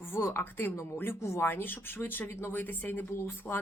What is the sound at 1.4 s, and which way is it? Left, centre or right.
Speech, left.